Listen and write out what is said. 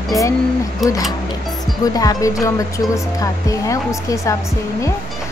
Then good habits, good habit जो हम बच्चों को सिखाते हैं उसके हिसाब से इन्हें।